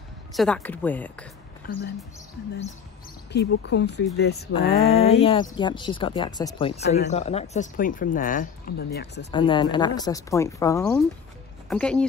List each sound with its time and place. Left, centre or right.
0.3 s speech: centre
1.6 s speech: left
3.3 s speech: left; by 6.7 s centre
6.8 s speech: left
9.3 s speech: centre